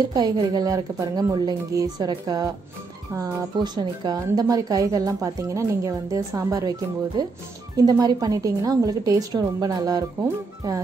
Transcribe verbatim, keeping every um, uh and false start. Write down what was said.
காய்கறிகள்லாம் இருக்குது பாருங்கள், முள்ளங்கி, சுரக்காய், பூசணிக்காய், இந்த மாதிரி காய்கள்லாம் பார்த்தீங்கன்னா நீங்கள் வந்து சாம்பார் வைக்கும்போது இந்த மாதிரி பண்ணிட்டீங்கன்னா உங்களுக்கு டேஸ்ட்டும் ரொம்ப நல்லாயிருக்கும்.